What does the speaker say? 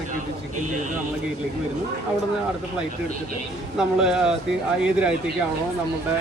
Security check in ചെയ്ത് നമ്മൾ ഗേറ്റിലേക്ക് വരുന്നു. അവിടെ നിന്ന് അടുത്ത ഫ്ലൈറ്റ് എടുത്തിട്ട് നമ്മൾ ഏത് രാജ്യത്തേക്കാണോ നമ്മളുടെ.